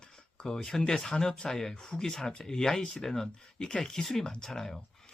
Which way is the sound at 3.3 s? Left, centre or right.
Left.